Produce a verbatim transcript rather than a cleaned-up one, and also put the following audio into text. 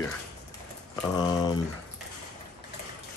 Um,